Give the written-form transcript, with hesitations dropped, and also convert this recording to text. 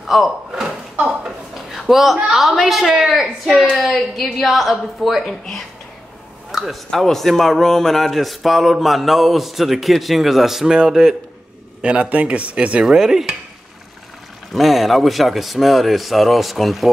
Oh. Oh. Well, no, I'll make sure to give y'all a before and after. I was in my room and I just followed my nose to the kitchen because I smelled it. And I think is it ready? Man, I wish I could smell this arroz con pollo.